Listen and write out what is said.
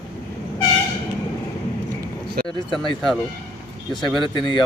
तरीच त्यांना इथं आलो की सभेला त्यांनी.